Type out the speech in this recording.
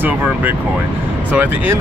Silver and Bitcoin. So at the end